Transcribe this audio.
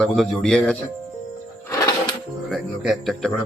গুলো জড়িয়ে গেছে, এবার এগুলোকে একটা একটা করে।